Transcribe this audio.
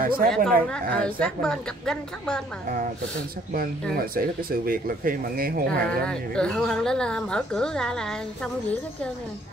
Sát bên đây. Đó. Sát bên, cặp ganh sát bên mà. Cặp ganh sát bên. Nhưng mà xảy ra cái sự việc là khi mà nghe hô hoảng lên thì hô hoảng lên là mở cửa ra là xong việc hết trơn rồi.